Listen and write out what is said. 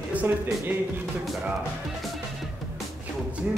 それって現役の時から今日全